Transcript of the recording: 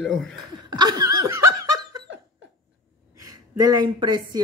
De la impresión.